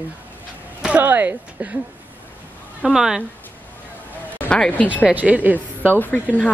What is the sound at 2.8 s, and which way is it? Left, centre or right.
Speech, centre.